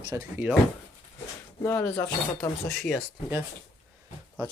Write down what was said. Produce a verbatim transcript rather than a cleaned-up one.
Przed chwilą. No ale zawsze to tam coś jest, nie?